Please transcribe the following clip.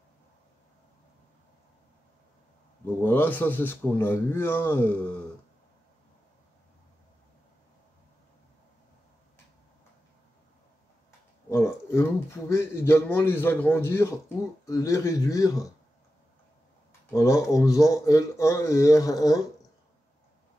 Donc voilà, ça c'est ce qu'on a vu. Hein. Voilà, et vous pouvez également les agrandir ou les réduire. Voilà, en faisant L1 et R1.